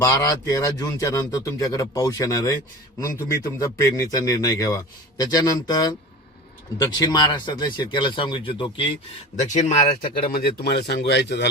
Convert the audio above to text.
12-13 जूनच्या नंतर तुमच्याकडे पाऊस येणार आहे, म्हणून तुम्ही तुमचा पेरणीचा निर्णय घ्यावा. त्याच्यानंतर दक्षिण महाराष्ट्रातल्या शेतकऱ्याला सांगू इच्छितो की दक्षिण महाराष्ट्राकडे म्हणजे तुम्हाला सांगायचं झालं.